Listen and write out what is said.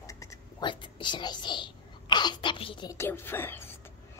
What should I say? Ask Stephanie to do first.